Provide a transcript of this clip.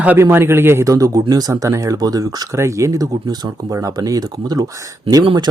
ಅಭಿಮಾನಿಗಳಿಗೆ ಇದೊಂದು good news ಅಂತಾನೆ ಹೇಳ್ಬೋದು ವೀಕ್ಷಕರೇ. ಏನಿದು ಗುಡ್ ನ್ಯೂಸ್ ನೋಡ್ಕೊಂಬರೋಣ ಬನ್ನಿ. ಇದಕ್ಕೂ ಮೊದಲು ನೀವು ನಮ್ಮ